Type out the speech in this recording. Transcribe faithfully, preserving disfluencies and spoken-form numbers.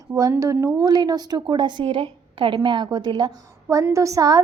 ಒಂದು ನೂಲಿನಷ್ಟು ಕೂಡ ಸೀರೆ ಕಡಿಮೆ ಆಗೋದಿಲ್ಲ. ಒಂದು ಸಾವಿರ.